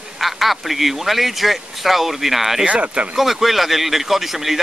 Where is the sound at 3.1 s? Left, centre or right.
Centre.